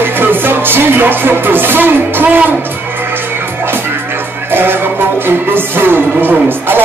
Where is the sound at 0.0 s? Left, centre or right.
Right.